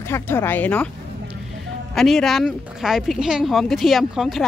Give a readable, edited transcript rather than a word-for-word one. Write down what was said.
คักเท่าไหร่เนาะ อันนี้ร้านขายพริกแห้งหอมกระเทียมของใคร